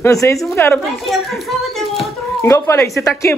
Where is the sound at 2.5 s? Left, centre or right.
Centre.